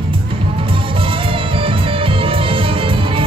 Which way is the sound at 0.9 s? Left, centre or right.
Right.